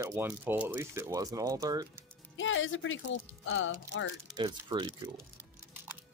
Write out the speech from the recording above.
One pull, at least it was an alt art. Yeah, it's a pretty cool art. It's pretty cool.